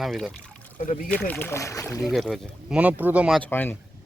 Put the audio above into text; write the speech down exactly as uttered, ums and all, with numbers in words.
নামিয়ে দাও। ওটা বিগেট হয়েছে। বিগেট হয়েছে, মনপ্রুত মাছ হয়নি।